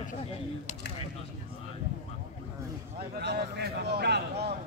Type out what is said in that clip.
Bravo, Stefano, bravo.